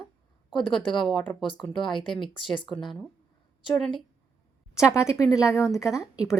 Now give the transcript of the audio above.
కొద్ది కొద్దిగా వాటర్ పోసుకుంటూ అయితే మిక్స్ చేసుకున్నాను. చూడండి, చపాతీ పిండిలాగే ఉంది కదా. ఇప్పుడు.